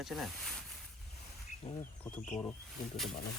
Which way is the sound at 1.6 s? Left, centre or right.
Centre.